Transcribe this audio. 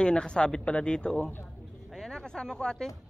Ayun, nakasabit pala dito oh. Ayan na, kasama ko ate.